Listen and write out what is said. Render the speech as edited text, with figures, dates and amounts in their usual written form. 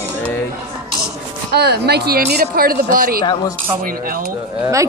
Mikey, I need a part of the body. That was probably an L. Mikey.